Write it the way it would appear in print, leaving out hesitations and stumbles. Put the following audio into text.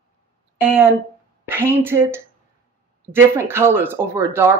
and painted different colors over a dark